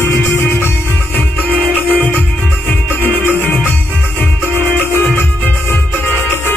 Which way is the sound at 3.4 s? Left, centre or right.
Left.